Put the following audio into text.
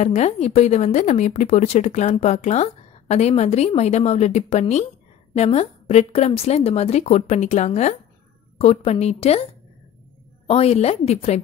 பாருங்க, இப்போ இதை வந்து நம்ம எப்படி பொரிச்சு எடுக்கலாம்னு பார்க்கலாம். அதே மாதிரி மைதா மாவில் டிப் பண்ணி நம்ம பிரெட் க்ரம்ஸில் இந்த மாதிரி கோட் பண்ணிக்கலாங்க. கோட் பண்ணிவிட்டு ஆயிலில் டீப் ஃப்ரை.